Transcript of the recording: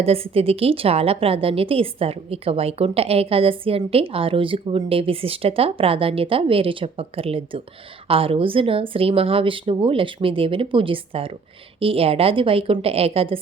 ఏకాదశి తిథికి చాలా ప్రాధాన్యత ఇస్తారు. ఇక వైకుంఠ ఏకాదశి అంటే ఆ రోజుకు ఉండే విశిష్టత, ప్రాధాన్యత వేరే చెప్పక్కర్లేదు. ఆ రోజున శ్రీ మహావిష్ణువు లక్ష్మీదేవిని పూజిస్తారు. ఈ ఏడాది వైకుంఠ ఏకాదశి.